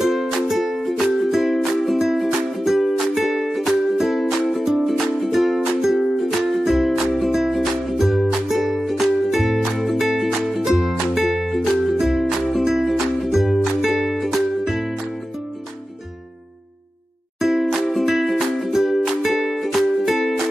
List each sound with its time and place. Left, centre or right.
0.0 s music: centre
6.9 s music: centre
7.2 s music: centre
17.4 s music: centre